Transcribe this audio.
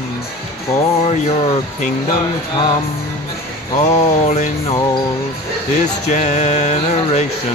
For your kingdom come, all in all, this generation.